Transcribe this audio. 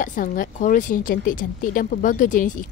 Sangat corals yang cantik-cantik dan pelbagai jenis ikan.